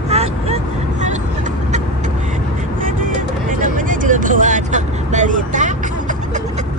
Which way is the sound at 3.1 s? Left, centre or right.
Right.